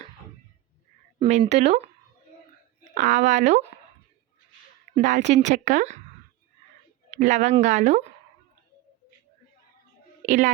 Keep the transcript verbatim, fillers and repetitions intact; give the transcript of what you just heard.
మెంతులు, ఆవాలు, దాల్చిన చెక్క, లవంగాలు, ఇలా.